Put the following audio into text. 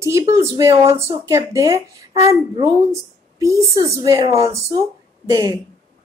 Tables were also kept there and bronze pieces were also there.